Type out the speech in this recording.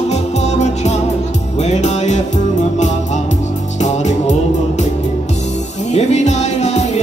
For a chance when I have her in my arms, starting over again. Every night I